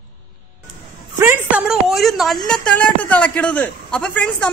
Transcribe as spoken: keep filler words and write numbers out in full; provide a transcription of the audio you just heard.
Friends, നമ്മുടെ oil നല്ല തിളയായിട്ട് തിളക്കണത്. അപ്പൊ ഫ്രണ്ട്സ്.